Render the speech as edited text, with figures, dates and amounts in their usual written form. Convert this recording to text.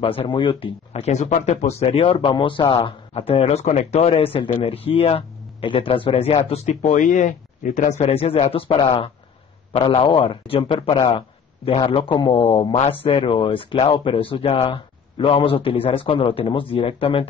Va a ser muy útil. Aquí en su parte posterior vamos a tener los conectores, el de energía, el de transferencia de datos tipo IDE y transferencias de datos para la OAR, jumper para dejarlo como máster o esclavo, pero eso ya lo vamos a utilizar es cuando lo tenemos directamente.